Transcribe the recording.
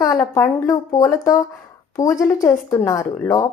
పండ్లు, పూలతో పూజలు చేస్తున్నారు.